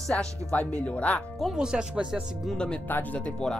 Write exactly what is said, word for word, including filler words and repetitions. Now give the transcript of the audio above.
Você acha que vai melhorar? Como você acha que vai ser a segunda metade da temporada?